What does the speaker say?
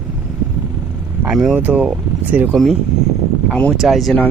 আমিও তো সেরকমই, আমিও চাই যেন।